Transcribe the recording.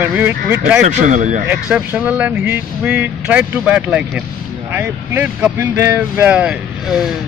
We tried Exceptional, yeah. Exceptional, and we tried to bat like him. I played Kapil Dev.